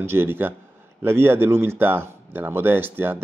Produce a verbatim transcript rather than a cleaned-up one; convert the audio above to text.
Angelica, la via dell'umiltà, della modestia,